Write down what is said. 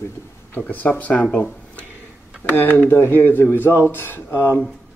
We took a subsample. And here is the result.